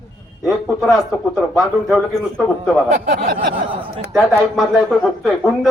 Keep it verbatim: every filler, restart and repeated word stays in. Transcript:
एक कुत्रा असतो, कुत्र बांधून ठेवलं की नुसतं भुकतं बघा, त्या टाईप मधला तो भुकतोय गुंड.